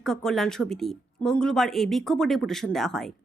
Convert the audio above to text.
শিক্ষক কল্যাণ সমিতি। মঙ্গলবার এই বিক্ষোভ ও ডেপুটেশন দেওয়া হয়।